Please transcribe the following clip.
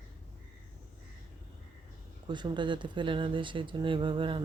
কুসুমটা যাতে ফেলে না দেয় সেই জন্য এভাবে রান্না।